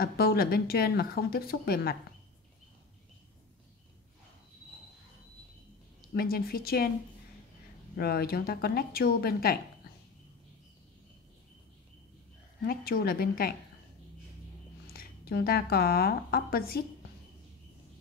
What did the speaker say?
Above là bên trên mà không tiếp xúc bề mặt. Bên trên, phía trên. Rồi chúng ta có next to bên cạnh. Next to là bên cạnh. Chúng ta có opposite.